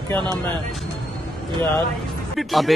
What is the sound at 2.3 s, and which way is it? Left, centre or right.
Speech, centre.